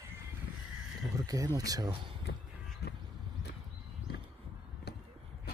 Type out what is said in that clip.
또 그렇게 해놓죠.